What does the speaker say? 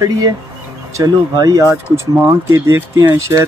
खड़ी है। चलो भाई आज कुछ मांग के देखते हैं, शायद।